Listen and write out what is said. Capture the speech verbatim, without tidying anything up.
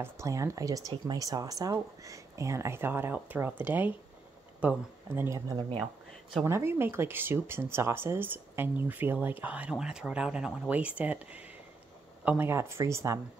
Planned, I just take my sauce out and I thaw it out throughout the day. Boom. And then you have another meal. So whenever you make like soups and sauces and you feel like, oh, I don't wanna throw it out, I don't wanna waste it. Oh my God, freeze them.